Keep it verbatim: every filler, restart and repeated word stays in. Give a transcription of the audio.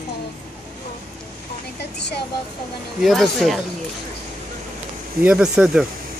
אתה תישאר ברחוב, אני יהיה בסדר. יהיה בסדר.